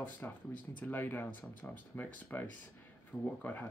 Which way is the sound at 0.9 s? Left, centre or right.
Left.